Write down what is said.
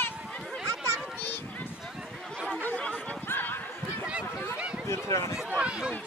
Det är träningsmatch.